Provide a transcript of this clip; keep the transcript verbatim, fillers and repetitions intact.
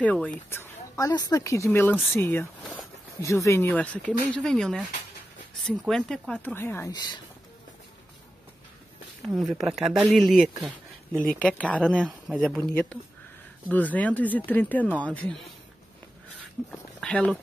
Oito. Olha essa daqui de melancia. Juvenil, essa aqui é meio juvenil, né? Cinquenta e quatro reais. Vamos ver pra cá, da Lilica. Lilica é cara, né? Mas é bonita. Duzentos e trinta e nove. Hello.